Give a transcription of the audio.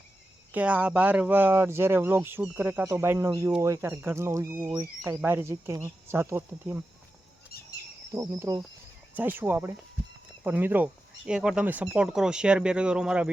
કે આ બહાર જ્યારે વ્લોગ શૂટ કરે, કાં તો બહારનો વ્યૂ હોય, ક્યારે ઘરનો વ્યૂ હોય, કાંઈ બહાર જઈ કંઈ જતો જ નથી એમ. તો મિત્રો, જઈશું આપણે. પણ મિત્રો, એકવાર તમે સપોર્ટ કરો, શેર બેર કરો મારા.